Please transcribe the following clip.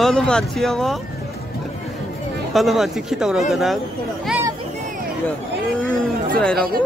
Hanuman si omo. Hanuman si khitong rok gwnang. Yo, chwrai rok.